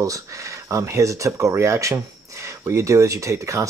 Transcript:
Here's a typical reaction. What you do is you take the